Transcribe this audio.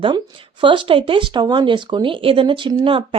first అయితే stove on చేసుకొని ఏదైనా చిన్న